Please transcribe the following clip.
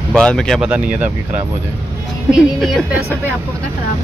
बाद में क्या पता नीयत आपकी ख़राब हो जाए। मेरी नीयत पैसों पे आपको पता खराब।